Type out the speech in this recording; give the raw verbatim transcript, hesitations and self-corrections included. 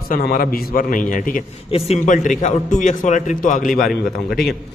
हमारा बीस बार नहीं है, ठीक है। ये सिंपल ट्रिक है और टू एक्स वाला ट्रिक तो अगली बार में बताऊंगा, ठीक है।